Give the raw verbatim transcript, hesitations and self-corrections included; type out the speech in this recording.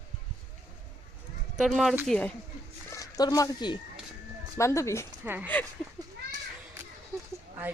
তোর মার কি হয়? তোর মার কি বান্ধবী? হ্যাঁ।